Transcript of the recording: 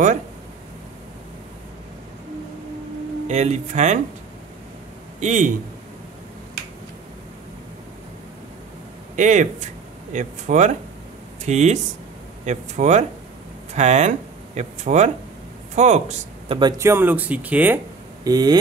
For elephant. E. F, F for fish, F for fan, F for fox. तो बच्चों हम लोग सीखे ए।